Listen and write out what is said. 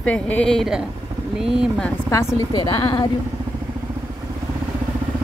Ferreira Lima, Espaço Literário.